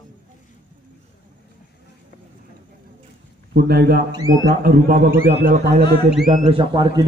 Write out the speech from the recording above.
पुन्हा एकदा मोठा रुबाबामध्ये आपल्याला पाहायला मिळते. निदान रेषा पार केली.